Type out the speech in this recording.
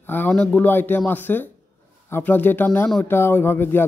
অনেকগুলো আইটেম আছে, আপনারা যেটা নেন ওইটা ওইভাবে দেওয়া।